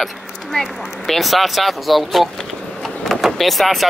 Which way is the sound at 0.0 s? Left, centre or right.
Centre.